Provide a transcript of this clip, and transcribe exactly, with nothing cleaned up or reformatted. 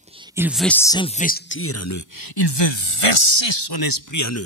Il veut s'investir en eux. Il veut verser son esprit en eux.